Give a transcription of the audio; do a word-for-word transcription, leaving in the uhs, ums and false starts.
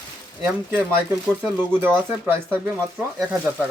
M K Michael কোর্সের logo দেওয়া আছে। প্রাইস থাকবে মাত্র এক হাজার টাকা।